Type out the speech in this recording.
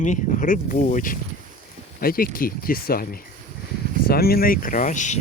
Грибочки. А які ті самі? Самі найкращі.